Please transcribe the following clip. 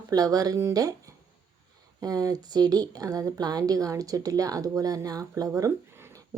ഫ്ലവറിന്റെ ചെടി, അതായത് പ്ലാന്റ് കാണിച്ചിട്ടില്ല. അതുപോലെ തന്നെ ആ ഫ്ലവറും.